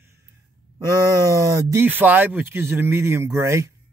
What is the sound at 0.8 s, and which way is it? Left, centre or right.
Speech, centre.